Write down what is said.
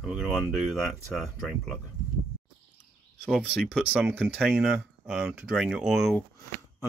And we're going to undo that drain plug. So obviously put some container to drain your oil.